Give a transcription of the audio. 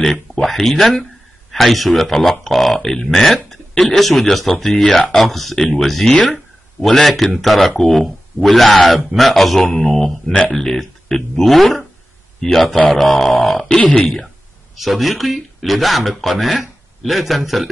وحيدا حيث يتلقى المات. الأسود يستطيع أخذ الوزير، ولكن تركه ولعب ما أظنه نقلة الدور. يا ترى إيه هي؟ صديقي، لدعم القناة لا تنسى.